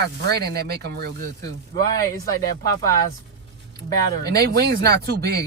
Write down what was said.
Breading that make them real good too. Right, it's like that Popeyes batter. And they wings not too big.